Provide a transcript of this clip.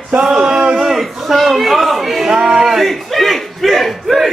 So,